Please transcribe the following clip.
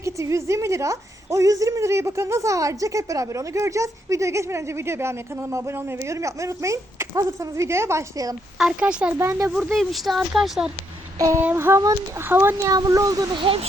Nakiti 120 lira. O 120 lirayı bakın nasıl harcayacak, hep beraber onu göreceğiz. Videoya geçmeden önce videoyu beğenmeyi, kanalıma abone olmayı ve yorum yapmayı unutmayın. Hazırsanız videoya başlayalım. Arkadaşlar, ben de buradayım işte arkadaşlar. Havanın yağmurlu olduğunu hep